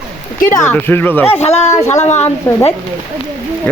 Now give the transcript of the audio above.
কিডা? এটা শেষ বাজাও। এ শালা শালা মানছো দেখ।